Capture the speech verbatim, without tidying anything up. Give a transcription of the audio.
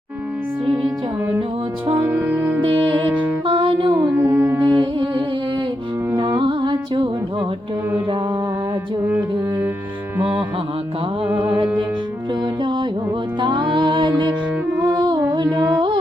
সৃজন ছন্দে আনন্দে নাচো নটরাজ হে, মহাকাল প্রলয় তাল ভোলো।